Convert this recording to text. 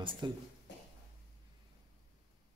Stâlp.